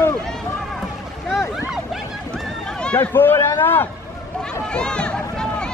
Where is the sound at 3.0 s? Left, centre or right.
Left.